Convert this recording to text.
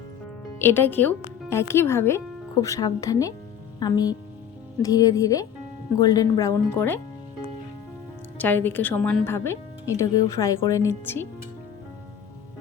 এটাকেও একইভাবে খুব সাবধানে আমি ধীরে ধীরে গোল্ডেন ব্রাউন করে চারিদিকে সমানভাবে এটাকেও ফ্রাই করে নিচ্ছি।